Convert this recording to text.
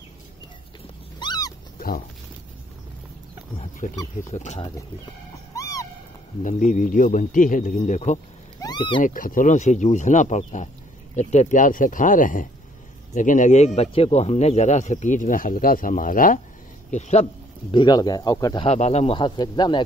खाओ, हाथ का टीफे पे खा रही। लंबी वीडियो बनती है, लेकिन देखो कितने खतरों से जूझना पड़ता है। इतने प्यार से खा रहे हैं, लेकिन अगर एक बच्चे को हमने ज़रा से पीठ में हल्का सा मारा कि सब बिगड़ गए। और कटहा बालम वहाँ से एकदम।